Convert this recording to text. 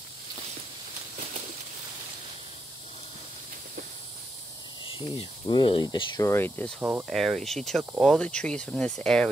She's really destroyed this whole area. She took all the trees from this area.